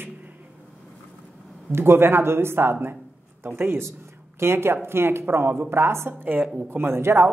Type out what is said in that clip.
Do governador do estado, né? Então tem isso. Quem é que promove o praça é o comandante-geral.